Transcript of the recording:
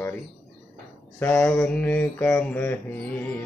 सावन का महीना।